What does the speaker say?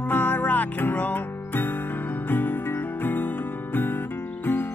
My rock and roll.